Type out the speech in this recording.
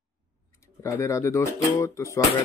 राधे राधे दोस्तों, तो स्वागत।